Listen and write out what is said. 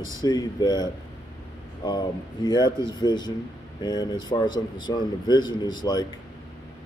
See that he had this vision, and as far as I'm concerned, the vision is like